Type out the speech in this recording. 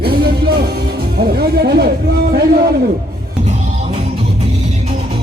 ఏజెంట్లు.